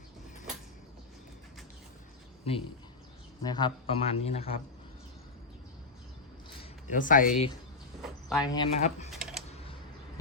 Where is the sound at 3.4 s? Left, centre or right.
Centre.